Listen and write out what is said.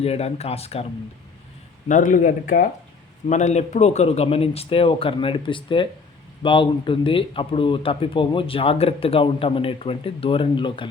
చేయడానికి ఆస్కారం ఉంది. నరులు కనుక మనల్ని ఎప్పుడు ఒకరు గమనించితే, ఒకరు నడిపిస్తే బాగుంటుంది, అప్పుడు తప్పిపోము, జాగ్రత్తగా ఉంటామనేటువంటి ధోరణిలో కలిగి.